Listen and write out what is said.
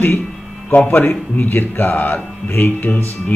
কোম্পানির নিজের কার, ভেহিকলস।